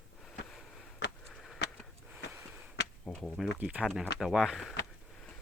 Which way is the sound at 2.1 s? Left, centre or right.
Right.